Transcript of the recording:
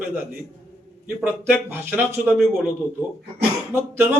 झाली, ही प्रत्येक भाषणात सुद्धा मी बोलत होतो. मग त्याचा.